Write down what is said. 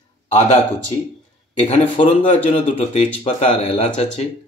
আদা কুচি। এখানে ফোড়ন দেওয়ার জন্য দুটো তেজপাতা আর এলাচ আছে।